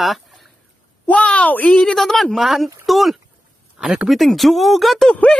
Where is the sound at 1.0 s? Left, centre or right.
Left.